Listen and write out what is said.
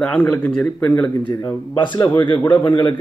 ஆண்களுக்கும் சரி பெண்களுக்கும் சரி, பஸ்ஸில் போய்க்க கூட பெண்களுக்கு.